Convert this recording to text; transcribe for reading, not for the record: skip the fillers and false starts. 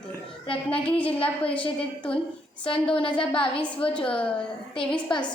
रत्नागिरी जिल्हा परिषदेतून सन 2022 व 23पासून.